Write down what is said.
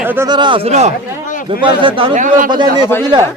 এই দাদারা, শোনো, ব্যাপার হচ্ছে দারু তুমি বাজার নিয়েছে, বুঝলে?